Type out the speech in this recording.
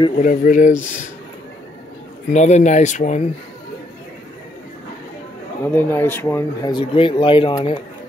Whatever it is. Another nice one. Another nice one. Has a great light on it.